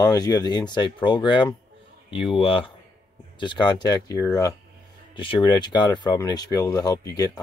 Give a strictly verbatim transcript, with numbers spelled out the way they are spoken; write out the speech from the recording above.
Long as you have the Insight program, you uh, just contact your uh, distributor that you got it from, and they should be able to help you get